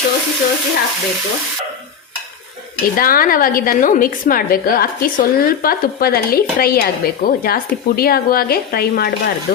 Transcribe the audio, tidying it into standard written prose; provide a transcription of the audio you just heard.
ಸೋಸಿ ಸೋಸಿ ಹಾಕಬೇಕು. ನಿಧಾನವಾಗಿ ಇದನ್ನು ಮಿಕ್ಸ್ ಮಾಡಬೇಕು. ಅಕ್ಕಿ ಸ್ವಲ್ಪ ತುಪ್ಪದಲ್ಲಿ ಫ್ರೈ ಆಗಬೇಕು, ಜಾಸ್ತಿ ಪುಡಿ ಆಗುವಾಗೆ ಫ್ರೈ ಮಾಡಬಾರ್ದು.